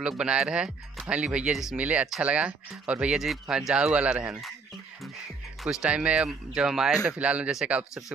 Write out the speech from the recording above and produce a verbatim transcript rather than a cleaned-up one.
लोग बनाए रहे। तो फाइनली भैया जी से मिले, अच्छा लगा। और भैया जी जाऊ वाला रहन कुछ टाइम में जब हम आए तो फिलहाल जैसे कि आप सबसे।